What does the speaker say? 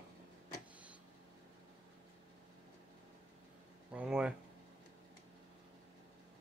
Wrong way.